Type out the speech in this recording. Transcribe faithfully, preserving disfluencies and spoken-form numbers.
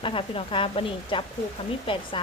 นะคะพี่น้องคะบันนี้จับคู่ค่ะมีแปดสาม